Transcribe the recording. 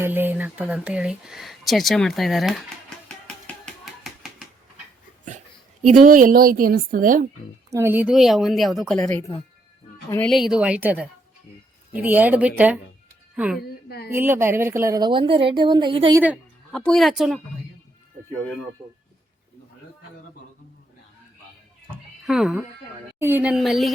ಎಲ್ಲಿ ಏನಾಗ್ತದ ಅಂತ ಹೇಳಿ ಚರ್ಚೆ ಮಾಡ್ತಾ ಇದ್ದಾರೆ. ಇದು ಎಲ್ಲೋ ಐತಿ ಅನಿಸ್ತದೆ. ಆಮೇಲೆ ಇದು ಯಾವ ಒಂದು ಯಾವುದೋ ಕಲರ್ ಐತಿ ನೋಡಿ. ಆಮೇಲೆ ಇದು ವೈಟ್ ಅದ. ಇದು ಎರಡು ಬಿಟ್ಟ. ಹಾಂ, ಇಲ್ಲ, ಬೇರೆ ಬೇರೆ ಕಲರ್ ಅದ. ಒಂದು ರೆಡ್, ಒಂದು ಇದು. ಇದು ಅಪ್ಪು, ಇದು ಹಚ್ಚೋನು. ಹಾಂ, ಈ ನನ್ನ ಮಲ್ಲಿಗೆ.